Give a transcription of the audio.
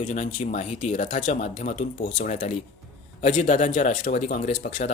योजनांची माहिती रथाच्या माध्यमातून पोहोचवण्यात आली. अजितदादांच्या राष्ट्रवादी काँग्रेस पक्षात.